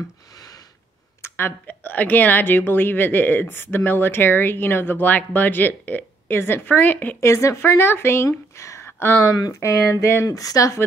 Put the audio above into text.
Again, I do believe it's the military. You know, the black budget isn't for nothing. And then stuff with